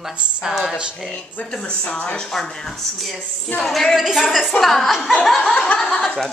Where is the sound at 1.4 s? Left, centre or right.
Centre.